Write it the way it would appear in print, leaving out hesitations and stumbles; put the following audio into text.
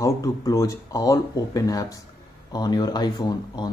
How to close all open apps on your iPhone on.